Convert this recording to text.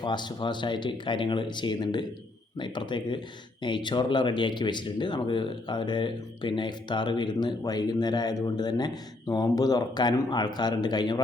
ഫാസ്റ്റായിട്ട് കാര്യങ്ങൾ ചെയ്യുന്നുണ്ട്. ഇപ്പുറത്തേക്ക് നെയ്ച്ചോറെല്ലാം റെഡിയാക്കി വെച്ചിട്ടുണ്ട്. നമുക്ക് അവർ പിന്നെ ഇഫ്താർ വിരുന്ന് വൈകുന്നേരം ആയതുകൊണ്ട് തന്നെ നോമ്പ് തുറക്കാനും ആൾക്കാരുണ്ട്. കഴിഞ്ഞ.